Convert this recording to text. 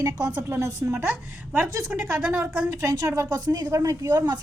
కాన్సెప్ట్లోనే వస్తుంది అనమాట. వర్క్ చూసుకుంటే కర్దానా work, French not work వస్తుంది. ఇది కూడా మనకి ప్యూర్.